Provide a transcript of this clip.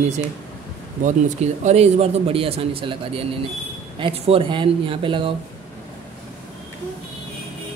से, बहुत मुश्किल। अरे इस बार तो बड़ी आसानी से लगा दिया ने। H for हैन यहाँ पे लगाओ।